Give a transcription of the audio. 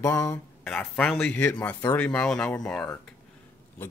Bomb, and I finally hit my 30 mile an hour mark. Look.